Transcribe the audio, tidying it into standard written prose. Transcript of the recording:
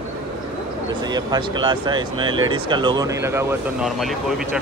जैसे ये first class है, इसमें लेडीज़ का लोगो नहीं लगा हुआ है, तो नॉर्मली कोई भी चढ़।